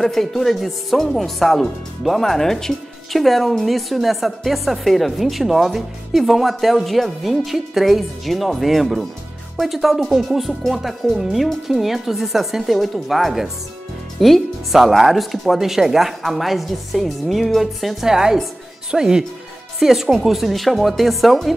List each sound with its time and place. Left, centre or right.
0.0 s speech: centre